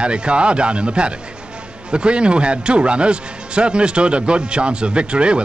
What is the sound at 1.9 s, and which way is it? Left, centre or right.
A man's voice, right.